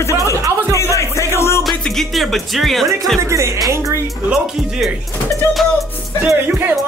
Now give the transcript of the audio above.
Well, I was gonna It might take a little bit to get there, but Jerry has When it comes to getting angry, low-key Jerry. Jerry, you can't lie.